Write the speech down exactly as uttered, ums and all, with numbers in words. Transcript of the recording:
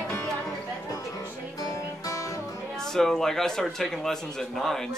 So like I started taking lessons at nine.